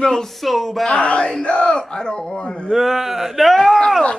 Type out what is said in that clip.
Smells so bad. I know. I don't want it. No! No!